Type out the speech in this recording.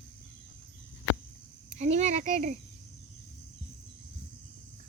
ಹನಿ ಮೇಲೆ ರೊಕ್ಕ ಇಡ್ರಿ.